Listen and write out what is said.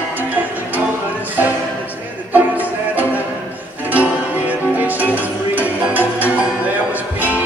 And the company said they said to do Saturday and the admission's free. There was